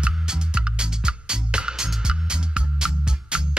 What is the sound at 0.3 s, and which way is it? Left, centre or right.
Music, right.